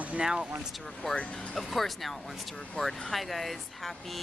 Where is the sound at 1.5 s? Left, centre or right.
Centre.